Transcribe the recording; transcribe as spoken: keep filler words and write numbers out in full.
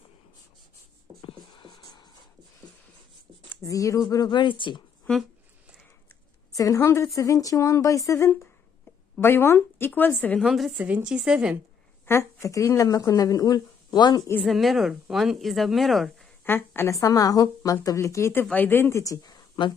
Zero property. هم. seven hundred seventy-one by seven by one equals seven hundred seventy-seven. ها، فاكرين لما كنا بنقول one is a mirror، one is a mirror؟ ها، أنا سامعه اهو multiplicative identity.